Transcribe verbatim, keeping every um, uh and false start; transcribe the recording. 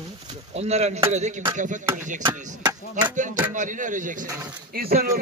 Onlara müjdele de ki mükafat göreceksiniz. Hakkın kemaline ereceksiniz. İnsanoğlu.